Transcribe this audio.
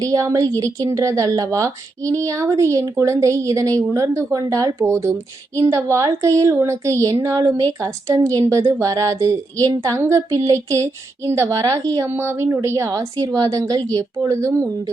தெரியாமல் இருக்கின்றதல்லவா? இனியாவது என் குழந்தை இதனை உணர்ந்து கொண்டால் போதும். இந்த வாழ்க்கையில் உனக்கு என்னாலுமே கஷ்டம் என்பது வராது. என் தங்க பிள்ளைக்கு இந்த வராகி அம்மாவினுடைய ஆசீர்வாதங்கள் எப்பொழுதும் உண்டு.